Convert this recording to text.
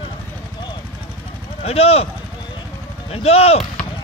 Aldo! Aldo!